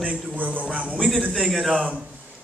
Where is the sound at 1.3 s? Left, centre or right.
Centre.